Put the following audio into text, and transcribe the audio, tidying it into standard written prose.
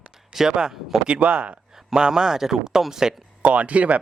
เชื่อป่ะ ผมคิดว่ามาม่าจะถูกต้มเสร็จก่อนที่แบบ